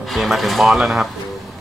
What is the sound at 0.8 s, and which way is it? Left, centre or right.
Speech, centre.